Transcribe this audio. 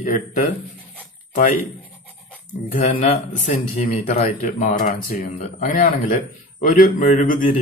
8 pi ഘന centimetre ആയിട്ട് മാറുകയാണ് ചെയ്യുന്നത്. അങ്ങനെയാണെങ്കിൽ ഒരു മെഴുകുതിരി.